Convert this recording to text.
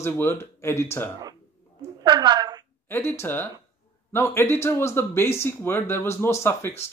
The word editor. Editor. Now editor was the basic word, there was no suffix.